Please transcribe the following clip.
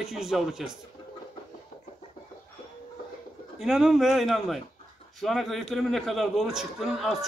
200 yavru kestim. İnanın veya inanmayın. Şu ana kadar dediklerimin ne kadar doğru çıktığının az.